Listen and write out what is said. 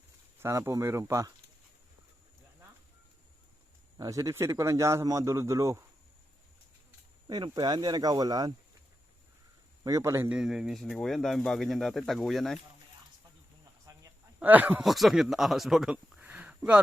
Sana po mayroon pa. Silip-silip ko lang dyan sa mga dulo-dulo. Mayroon pa yan, hindi yan nagkawalan. May pala hindi nilinisin ni Kuya. Ang daming bagay niyan dati, taguyan ay. Ay, kusangit na ahas bagang.